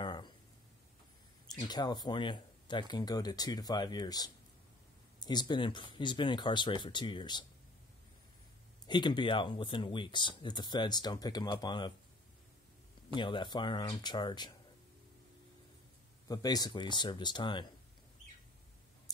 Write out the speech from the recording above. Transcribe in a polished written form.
In California, that can go to 2 to 5 years. He's been incarcerated for 2 years. He can be out within weeks if the feds don't pick him up on that firearm charge. But basically, he served his time.